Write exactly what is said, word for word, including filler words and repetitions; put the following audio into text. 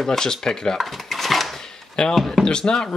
Let's just pick it up. Now, there's not